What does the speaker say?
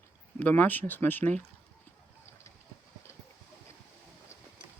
Домашній, смачний.